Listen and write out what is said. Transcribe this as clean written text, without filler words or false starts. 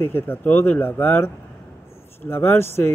Que trató de lavarse.